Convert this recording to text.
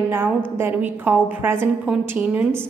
Now that we call present continuous.